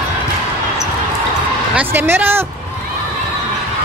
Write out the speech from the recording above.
Watch the middle.